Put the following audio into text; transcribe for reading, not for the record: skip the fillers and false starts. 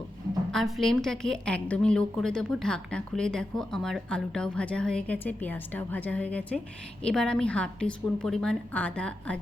আর ফ্লেমটাকে একদমই লো করে দেবো। ঢাকনা খুলে দেখো আমার আলুটাও ভাজা হয়ে গেছে, পেঁয়াজটাও ভাজা হয়ে গেছে। এবার আমি হাফ টিস্পুন পরিমাণ আদা আর